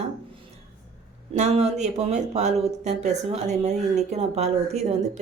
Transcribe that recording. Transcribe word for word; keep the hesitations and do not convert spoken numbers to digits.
நாங்கள் வந்து எப்போவுமே பால் ஊற்றி தான் பிசைவோம். அதே மாதிரி இன்றைக்கும் நான் பால் ஊற்றி இதை வந்து.